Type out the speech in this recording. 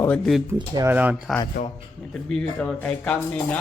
હવે દૂધ બૂધ લેવા જવાનું થાય તો, નહીં તો બીજું તો હવે કાંઈ કામ નહીં.